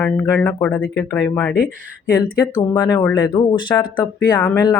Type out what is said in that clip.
ಹಣ್ಣುಗಳನ್ನ ಕೊಡೋದಕ್ಕೆ ಟ್ರೈ ಮಾಡಿ. ಹೆಲ್ತ್ಗೆ ತುಂಬಾ ಒಳ್ಳೆಯದು. ಹುಷಾರು ತಪ್ಪಿ ಆಮೇಲೆ.